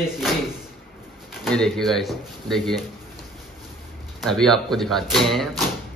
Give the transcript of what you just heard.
ये देखिए गाइस, देखिए अभी आपको दिखाते हैं।